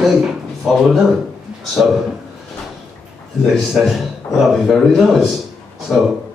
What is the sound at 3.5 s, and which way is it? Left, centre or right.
Speech, centre.